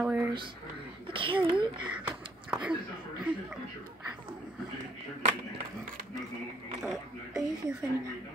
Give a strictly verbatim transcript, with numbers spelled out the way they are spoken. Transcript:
Hours. Okay, you. Uh, you feel funny.